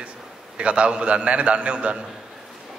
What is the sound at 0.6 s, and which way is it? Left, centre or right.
A man's voice, right.